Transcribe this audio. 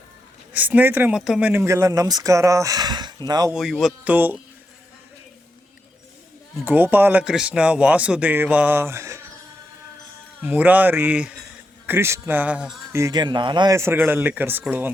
ಸ್ನೇಹಿತರೆ, ಮತ್ತೊಮ್ಮೆ ನಿಮಗೆಲ್ಲ ನಮಸ್ಕಾರ. ನಾವು ಇವತ್ತು ಗೋಪಾಲಕೃಷ್ಣ, ವಾಸುದೇವ, ಮುರಾರಿ, ಕೃಷ್ಣ ಹೀಗೆ ನಾನಾ ಹೆಸರುಗಳಲ್ಲಿ ಕರೆಸ್ಕೊಳ್ಳುವಂಥ.